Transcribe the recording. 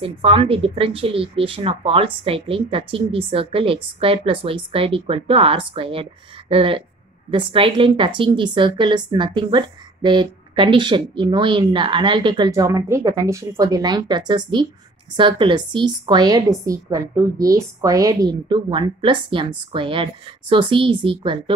Form the differential equation of all straight line touching the circle x square plus y squared equal to r squared. The straight line touching the circle is nothing but the condition. You know, in analytical geometry, the condition for the line touches the circle is c squared is equal to a squared into 1 plus m squared. So c is equal to